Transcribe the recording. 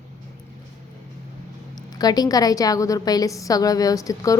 Cutting करायच्या अगोदर पहिले सगळं व्यवस्थित करून.